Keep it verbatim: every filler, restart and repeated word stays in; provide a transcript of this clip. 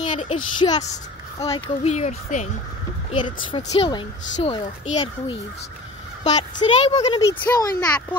And it's just like a weird thing. And it's for tilling soil and leaves. But today we're gonna be tilling that